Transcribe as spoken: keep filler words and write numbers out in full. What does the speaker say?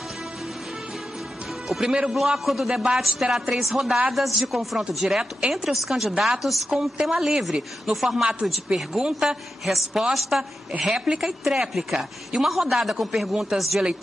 O primeiro bloco do debate terá três rodadas de confronto direto entre os candidatos com um tema livre, no formato de pergunta, resposta, réplica e tréplica. E uma rodada com perguntas de eleitores.